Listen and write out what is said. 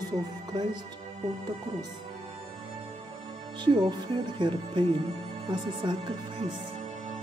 Of Christ on the cross. She offered her pain as a sacrifice.